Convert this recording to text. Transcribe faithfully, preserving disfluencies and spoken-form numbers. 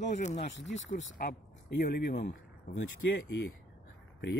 Продолжим наш дискурс об ее любимом внучке и.